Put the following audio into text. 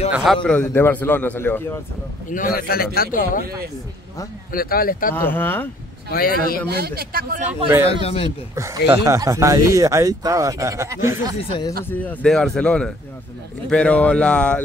Ajá, pero de Barcelona salió. Aquí de Barcelona. ¿Y no dónde está la estatua, va? ¿Ah? ¿Dónde estaba la estatua? Ajá. Vaya allí. Exactamente. Exactamente. Ahí estaba. No, eso sí sé, eso sí. De Barcelona. De Barcelona. Pero la